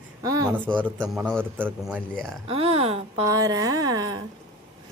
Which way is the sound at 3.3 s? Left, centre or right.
Centre.